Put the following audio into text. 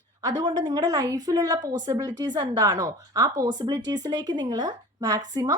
അതുകൊണ്ട് നിങ്ങളുടെ ലൈഫിലുള്ള പോസിബിലിറ്റീസ് എന്താണോ ആ പോസിബിലിറ്റീസിലേക്ക് നിങ്ങൾ മാക്സിമം.